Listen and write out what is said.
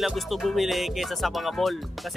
Gusto bumili kaysa sa mga mall. Kasi